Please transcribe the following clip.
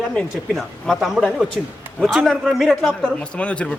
నేను చెప్పిన మా తమ్ముడు అని వచ్చింది అనుకున్నా, మీరు ఎట్లా ఆపుతారు? మస్తు మంది వచ్చారు.